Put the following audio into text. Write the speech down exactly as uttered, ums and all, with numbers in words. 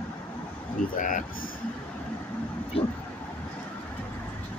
Do that.